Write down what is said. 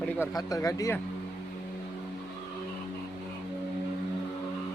થોડીક વાર ખાતર કાઢીએ.